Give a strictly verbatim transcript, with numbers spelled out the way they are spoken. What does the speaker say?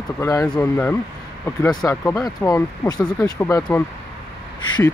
A leányzón nem. Aki leszáll, kabát van, most ezeken is kabát van. Shit.